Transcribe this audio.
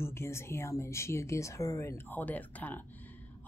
Against him and she against her and all that kind of.